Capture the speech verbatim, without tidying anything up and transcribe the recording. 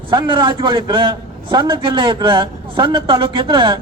ಸಣ್ಣ ರಾಜ್ಯಗಳಿದ್ರ, ಸಣ್ಣ ಜಿಲ್ಲೆ ಇದ್ರ, ಸಣ್ಣ ತಾಲೂಕು ಇದ್ರ.